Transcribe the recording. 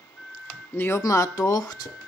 Und ich hab mir auch gedacht,